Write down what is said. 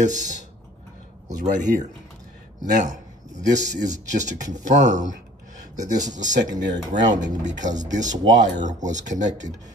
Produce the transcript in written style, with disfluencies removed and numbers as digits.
This was right here. Now, this is just to confirm that this is a secondary grounding because this wire was connected.